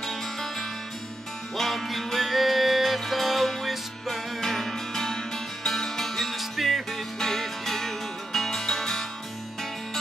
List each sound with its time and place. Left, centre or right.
0.0 s music: centre